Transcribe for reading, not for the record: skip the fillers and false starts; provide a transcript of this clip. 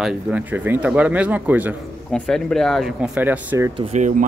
Aí durante o evento. Agora a mesma coisa, confere embreagem, confere acerto, vê o